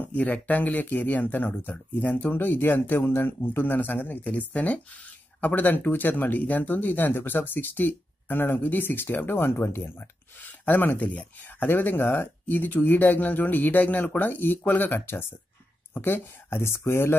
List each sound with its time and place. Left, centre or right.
0.0 s speech: left